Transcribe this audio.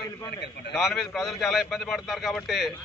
దాని మీద ప్రజలు చాలా ఇబ్బంది పడుతున్నారు కాబట్టి.